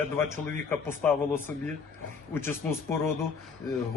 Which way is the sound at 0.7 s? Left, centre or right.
Centre.